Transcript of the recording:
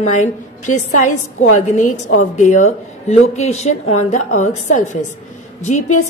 Precise coordinates of their location on the Earth's surface. GPS.